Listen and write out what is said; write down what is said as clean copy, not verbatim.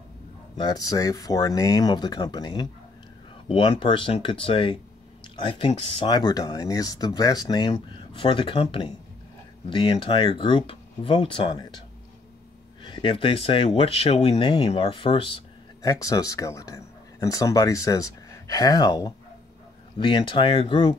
Let's say for a name of the company, one person could say, I think Cyberdyne is the best name for the company. The entire group votes on it. If they say, what shall we name our first exoskeleton? And somebody says, HAL, the entire group